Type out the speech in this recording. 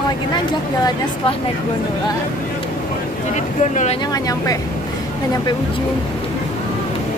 Lagi nanjak jalannya setelah naik gondola. Jadi gondolanya nggak nyampe ujung.